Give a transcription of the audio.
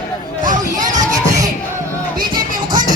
ತಾವು ಏನಾಗಿದ್ರಿ? ಬಿಜೆಪಿ ಮುಖಂಡರು.